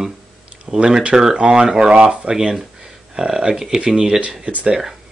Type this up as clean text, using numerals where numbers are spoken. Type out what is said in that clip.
Limiter on or off, again, if you need it, it's there.